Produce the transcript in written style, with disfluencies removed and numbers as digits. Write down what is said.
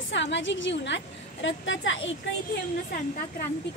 सामाजिक जीवनात रक्ताचा एकही थेंब न सांडता क्रांती.